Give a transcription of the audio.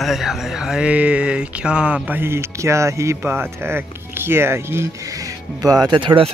हाय हाय हाय, क्या भाई, क्या ही बात है, क्या ही बात है। थोड़ा सा।